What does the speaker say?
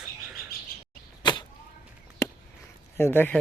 দেখেন।